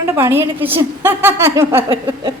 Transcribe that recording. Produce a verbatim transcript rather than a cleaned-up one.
കൊണ്ട് പണിയെടുപ്പിച്ചു ആരും പറയരുത്.